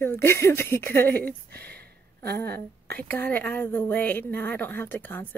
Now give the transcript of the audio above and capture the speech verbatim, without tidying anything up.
Feel good because uh, I got it out of the way. Now I don't have to constantly.